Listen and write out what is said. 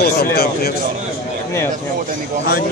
Там темп нет. Нет, нет.